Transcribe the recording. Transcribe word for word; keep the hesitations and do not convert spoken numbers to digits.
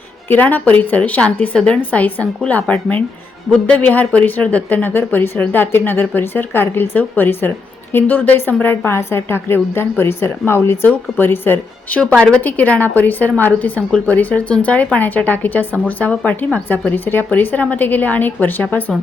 किराणा परिसर, शांती सदन, साई संकुल अपार्टमेंट, बुद्ध विहार परिसर, दत्तनगर परिसर, दातीरनगर परिसर, कारगिल चौक परिसर, हिंदू हृदय सम्राट बाळासाहेब ठाकरे उद्यान परिसर, माऊली चौक परिसर, शिवपार्वती किराणा परिसर, मारुती संकुल परिसर, चुंचाळे पाण्याच्या टाकीच्या समोरचा व पाठीमागचा परिसर या परिसरामध्ये गेल्या अनेक वर्षापासून.